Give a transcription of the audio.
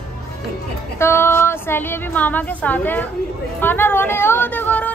तो सैली अभी मामा के साथ है और ना रोने, ओ देखो।